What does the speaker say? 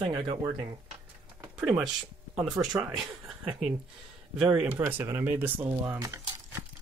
Thing I got working pretty much on the first try. I mean, very impressive. And I made this little